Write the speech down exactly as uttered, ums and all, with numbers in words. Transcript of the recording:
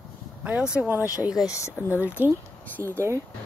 I also want to show you guys another thing. See there?